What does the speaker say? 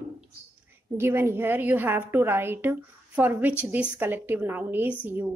Given here, you have to write for which this collective noun is used.